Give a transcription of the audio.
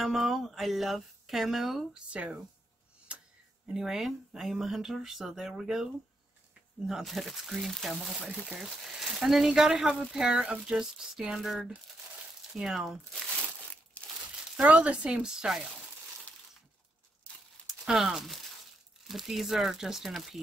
Camo. I love camo. So anyway, I am a hunter, so there we go. Not that it's green camo, but who cares? And then you got to have a pair of just standard, you know, they're all the same style. But these are just in a